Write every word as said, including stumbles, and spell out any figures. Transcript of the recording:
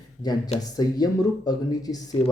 ज्यांच्या संयमरूप अग्नीची सेवा.